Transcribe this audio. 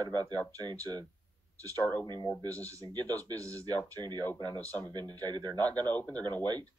About the opportunity to start opening more businesses and give those businesses the opportunity to open. I know some have indicated they're not going to open, they're going to wait.